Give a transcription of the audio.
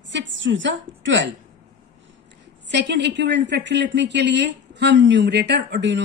6 2 12। Second equivalent fraction लिखने के लिए हम न्यूमरेटर और।